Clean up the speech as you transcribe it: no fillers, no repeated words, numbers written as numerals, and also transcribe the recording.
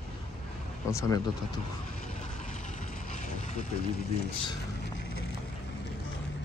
Lançamento da Tatu. Protegido deles.